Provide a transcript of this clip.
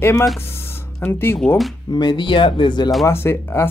Emax antiguo medía desde la base